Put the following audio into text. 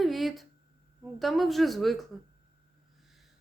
Привіт. Та ми вже звикли.